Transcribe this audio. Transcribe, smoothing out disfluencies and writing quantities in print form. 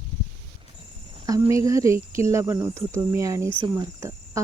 आम्ही घरी किल्ला बनवत होतो, मी आणि समर्थ.